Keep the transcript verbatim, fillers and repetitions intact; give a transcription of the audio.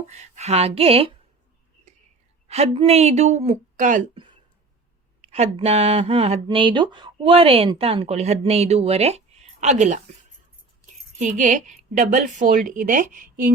ಹಾಗೆ ಹದಿನೈದು ಮುಕ್ಕಾಲು, ಹದಿನಾ ಹಾಂ ಹದಿನೈದುವರೆ ಅಂತ ಅಂದ್ಕೊಳ್ಳಿ, ಹದಿನೈದೂವರೆ ಅಗಲ. ಹೀಗೆ ಡಬಲ್ ಫೋಲ್ಡ್ ಇದೆ.